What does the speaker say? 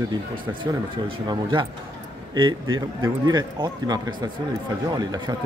Di impostazione, ma ce lo dicevamo già, e devo dire ottima prestazione di Fagioli, lasciate.